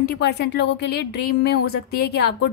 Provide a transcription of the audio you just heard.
20% लोगों के लिए ड्रीम में हो सकती है कि आपको।